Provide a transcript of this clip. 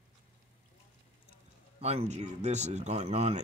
Mind you, this is going on.